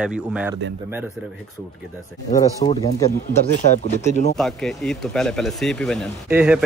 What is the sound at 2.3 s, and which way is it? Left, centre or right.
Speech, centre.